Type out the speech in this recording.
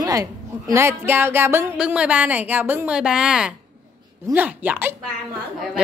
Rồi. Này, gào bưng bưng mời ba này, gào bưng mời bà. Đúng rồi, giỏi. Bà mở.